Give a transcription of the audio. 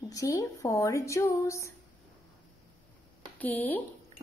J for juice. K.